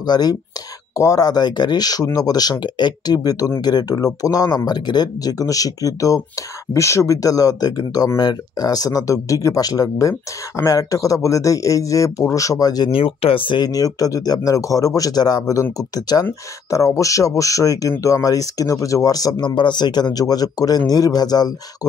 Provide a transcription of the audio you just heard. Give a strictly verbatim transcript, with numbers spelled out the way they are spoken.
সহকারী কর আদায়কারী, শূন্য পদের সংখ্যা একটি, বেতন গ্রেড হলো পনেরো নাম্বার গ্রেড। যে কোনো স্বীকৃত বিশ্ববিদ্যালয়তে কিন্তু আমার স্নাতক ডিগ্রি পাশ লাগবে। আমি আরেকটা কথা বলে দিই, এই যে পৌরসভায় যে নিয়োগটা আছে, এই নিয়োগটা যদি আপনারা ঘরে বসে যারা আবেদন করতে চান তারা অবশ্যই অবশ্যই কিন্তু আমার স্ক্রিনের উপর যে হোয়াটসঅ্যাপ নাম্বার আছে এখানে যোগাযোগ করে নির্ভেজাল।